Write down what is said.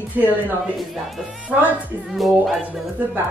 Detailing of it is that the front is low as well as the back.